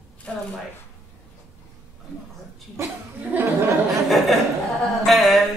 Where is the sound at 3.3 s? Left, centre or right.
Right.